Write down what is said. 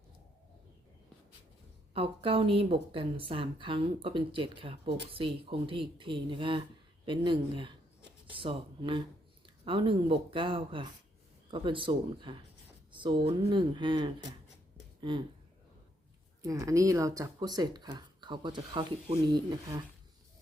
เอา9นี้บวกกัน3ครั้งก็เป็น7ค่ะ บวก4คงที่อีกทีนะคะ เป็น1ค่ะ2นะ เอา1บวก9ค่ะ ก็เป็น0ค่ะ0 1 5ค่ะ อันนี้เราจับคู่เสร็จค่ะ เขาก็จะเข้าที่คู่นี้นะคะ